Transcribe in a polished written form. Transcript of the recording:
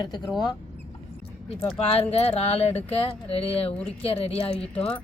எடுத்துக்கிடுவோம். இப்போ பாருங்கள், இறால் எடுக்க உரிக்க ரெடி ஆகிட்டோம்.